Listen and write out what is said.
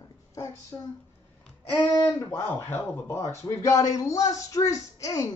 Fexa. And, wow, hell of a box. We've got a Lustrous Ink.